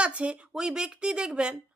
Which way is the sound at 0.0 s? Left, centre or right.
Right.